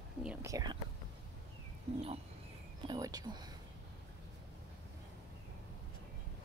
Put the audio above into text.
You don't care, huh? No. Why would you?